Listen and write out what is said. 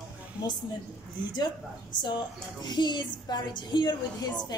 Muslim leader. So he is buried here with his family.